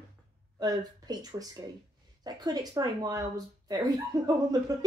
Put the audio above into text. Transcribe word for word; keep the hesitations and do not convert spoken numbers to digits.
of peach whiskey. That could explain why I was very low on the